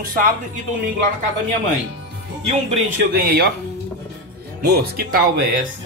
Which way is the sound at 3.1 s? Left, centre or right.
Right.